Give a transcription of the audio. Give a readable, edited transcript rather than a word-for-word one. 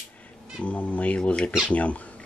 Но мы его запихнем.